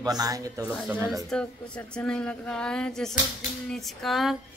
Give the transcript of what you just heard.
बनाएंगे तो लोग समय लगेगा। दोस्तों कुछ अच्छा नहीं लग रहा है, जैसे दिन निचकार।